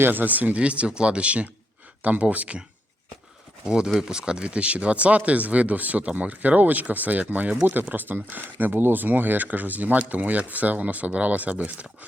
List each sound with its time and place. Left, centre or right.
0.0 s speech: right
3.7 s speech: centre